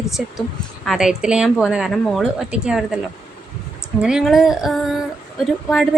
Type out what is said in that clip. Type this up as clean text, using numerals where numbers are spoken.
തിരിച്ചെത്തും. ആ ധൈര്യത്തിലാണ് ഞാൻ പോകുന്നത്. കാരണം മോള് ഒറ്റയ്ക്കാവരുതല്ലോ. അങ്ങനെ ഞങ്ങൾ ഒരുപാട്.